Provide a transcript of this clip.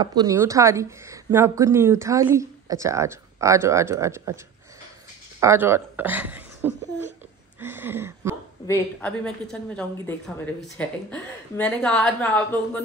आपको नहीं उठा रही, मैं आपको नहीं उठा ली। अच्छा आ जाओ आ जाओ आ जाओ आ जाओ आ जाओ आ जाओ। वेट, अभी मैं किचन में जाऊंगी, देखा मेरे पीछे आएगा। मैंने कहा आज मैं आप लोगों को।